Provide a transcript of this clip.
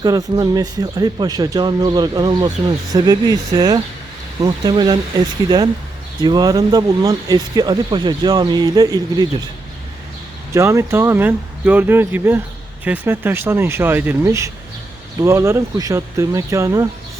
Arasında Mesih Ali Paşa Camii olarak anılmasının sebebi ise muhtemelen eskiden civarında bulunan eski Ali Paşa Camii ile ilgilidir. Cami tamamen gördüğünüz gibi kesme taştan inşa edilmiş. Duvarların kuşattığı mekanı.